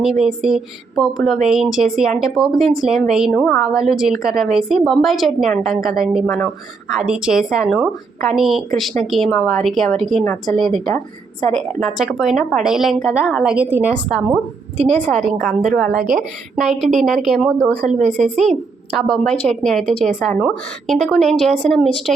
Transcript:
వేసి పోపులో వేయించేసి, అంటే పోపు దినుసులు ఏం వేయను, ఆవాలు జీలకర్ర వేసి బొంబాయి చట్నీ అంటాం కదండి మనం, అది చేశాను. కానీ కృష్ణకి మా వారికి ఎవరికి నచ్చలేదుట. సరే నచ్చకపోయినా పడేయలేం కదా, అలాగే తినేస్తాము. తినేసారు ఇంకా అందరూ. అలాగే నైట్ డిన్నర్కి ఏమో దోశలు వేసేసి ఆ బొంబాయి చట్నీ అయితే చేశాను. ఇంతకు నేను చేసిన మిస్టేక్.